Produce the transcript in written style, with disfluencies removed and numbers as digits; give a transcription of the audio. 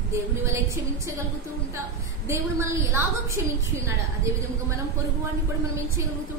దేవుని వలె క్షమించగలుగుతూ ఉంటాం. దేవుడు మనల్ని ఎలాగో క్షమించి ఉన్నాడు, అదే విధంగా మనం పొరుగు వాడిని కూడా మనం ఏం చేయగలుగుతూ